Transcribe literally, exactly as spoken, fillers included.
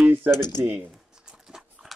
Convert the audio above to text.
seventeen.